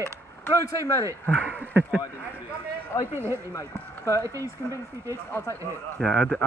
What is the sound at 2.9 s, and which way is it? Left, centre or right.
A man's voice, left.